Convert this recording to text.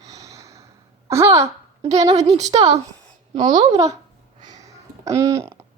Aha, no to ja nawet nie czytałam. No dobra.